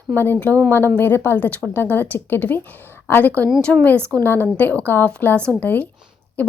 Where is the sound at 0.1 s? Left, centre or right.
Left.